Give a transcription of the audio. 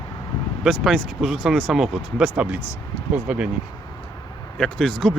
Bezpański porzucony samochód, bez tablic, Volkswagenik. Jak ktoś zgubił